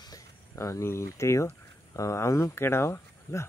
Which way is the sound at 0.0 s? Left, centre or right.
Left.